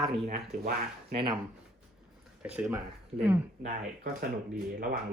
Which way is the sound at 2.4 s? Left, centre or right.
Centre.